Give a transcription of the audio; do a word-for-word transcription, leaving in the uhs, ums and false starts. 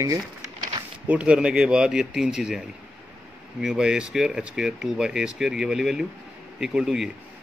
Put करने के बाद ये तीन चीज़ें आई, mu by a square h square two by a square, ये वाली value equal to ये।